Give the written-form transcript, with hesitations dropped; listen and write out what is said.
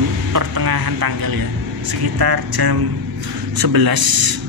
Pertengahan tanggal ya, sekitar jam 11.